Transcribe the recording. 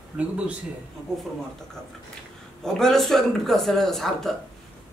Naga bobsiye. Aan ku furma horta kaafir. Mobile isku eg dhibkaas leedahay asxaabta.